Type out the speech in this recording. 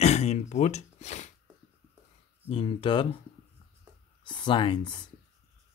Input enter science.